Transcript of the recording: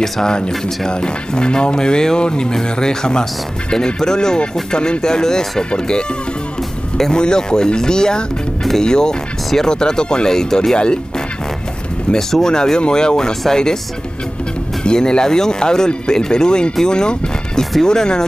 10 años, 15 años. No me veo ni me veré jamás. En el prólogo justamente hablo de eso, porque es muy loco. El día que yo cierro trato con la editorial, me subo a un avión, me voy a Buenos Aires, y en el avión abro el Perú 21 y figura una noticia.